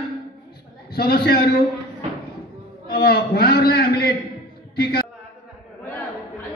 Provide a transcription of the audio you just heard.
सदस्यहरू, अब उहाँहरूलाई हामीले टीका।